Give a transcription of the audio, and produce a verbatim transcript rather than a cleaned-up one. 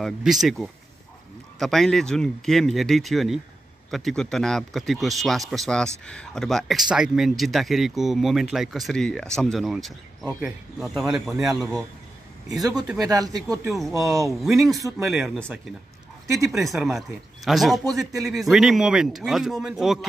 बिसेको तपाईँले जुन गेम हेर्दै थियो नि, कतिको तनाव, कतिको श्वास प्रश्वास अथवा एक्साइटमेन्ट, जित्दाखेरिको मोमेन्टलाई कसरी सम्झाउनुहुन्छ? ओके, तपाईँले भनिहाल्नुभयो, हिजोको त्यो पेनाल्टीको त्यो विनिङ सुट मैले हेर्न सकिनँ, त्यति प्रेसरमा थिएँ। हजुर। Opposite television winning moment, winning moment. Okay.